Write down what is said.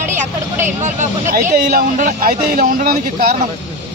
ఎక్కడ కూడా ఇన్వాల్వ్ అవ్వకుండా. అయితే ఇలా ఉండడానికి కారణం?